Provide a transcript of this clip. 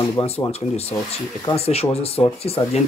Le vent sont en train de sortir. Et quand ces choses sortent, si ça vient